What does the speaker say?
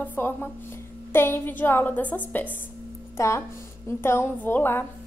Plataforma tem videoaula dessas peças, tá? Então, vou lá.